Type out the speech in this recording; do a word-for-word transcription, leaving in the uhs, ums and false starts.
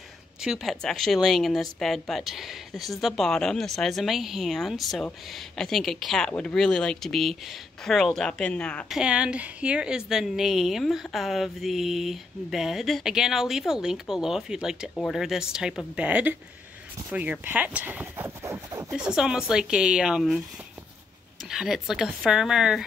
Two pets actually laying in this bed, but this is the bottom, the size of my hand, so I think a cat would really like to be curled up in that. And here is the name of the bed. Again, I'll leave a link below if you'd like to order this type of bed for your pet. This is almost like a, um, it's like a firmer